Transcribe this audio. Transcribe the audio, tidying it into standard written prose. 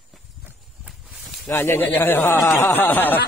Nah, nya, nya, nya.